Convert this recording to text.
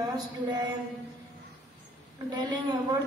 Today I am telling about.